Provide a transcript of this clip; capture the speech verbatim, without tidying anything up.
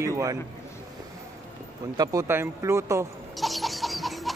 One. Punta po tayong Pluto.